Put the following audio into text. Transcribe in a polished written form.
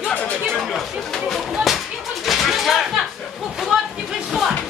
Тихо, тихо, тихо, хлопці, тихо, не можна. Хлопці, ви що?